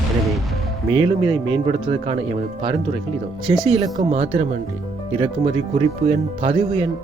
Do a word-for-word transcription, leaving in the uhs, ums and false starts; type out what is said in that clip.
எனவே மேலும் இதை மேம்படுத்துவதற்கான எமது பரிந்துரைகள் இதோ. செசி இலக்கம் மாத்திரமன்றி இறக்குமதி குறிப்பு எண், பதிவு எண்.